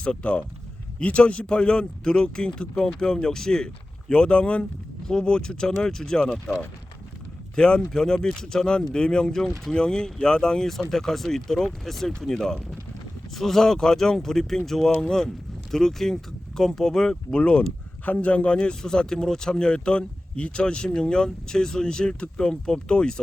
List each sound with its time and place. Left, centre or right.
0.0 s speech: left
18.0 s speech: left
18.5 s speech: centre